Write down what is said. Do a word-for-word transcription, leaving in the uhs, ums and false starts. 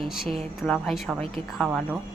এসে দুলাভাই সবাইকে খাওয়ালো।